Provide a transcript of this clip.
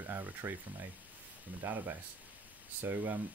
retrieve from a database. So